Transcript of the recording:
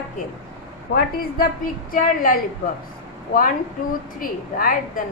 What is the picture? Lollipops. 1, 2, 3. Write the